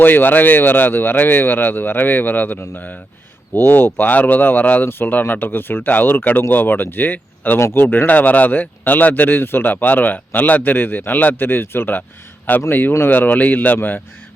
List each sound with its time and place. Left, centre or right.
0.0 s speech: left